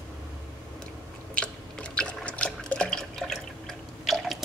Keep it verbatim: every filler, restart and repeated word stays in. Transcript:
(no speech)